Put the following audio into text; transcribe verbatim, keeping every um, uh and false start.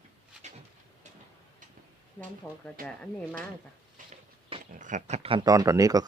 น้ำเขาก็จะอันนี้มาจ้ะ ขั้นตอนตอนนี้ก็